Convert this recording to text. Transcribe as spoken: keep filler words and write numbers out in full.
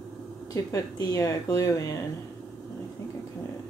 To put the uh, glue in. I think I kind of